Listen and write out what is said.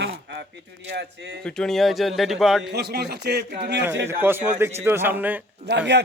হ্যাঁ, পিটুনিয়া আছে। পিটুনিয়া, এই যে lady bird. Cosmos আছে, পিটুনিয়া আছে। কসমস দেখছি তো সামনে। ডালিয়া।